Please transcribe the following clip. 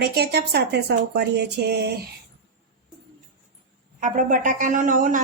Ketchup સાથે સર્વ કરીએ છીએ. આપણો બટાકાનો નવો.